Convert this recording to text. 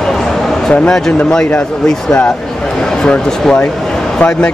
So I imagine the Mite has at least that for a display. 5